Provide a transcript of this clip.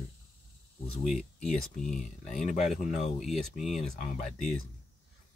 Was with ESPN. Now, anybody who knows ESPN is owned by Disney.